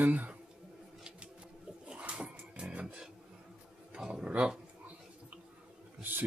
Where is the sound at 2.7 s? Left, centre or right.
Right.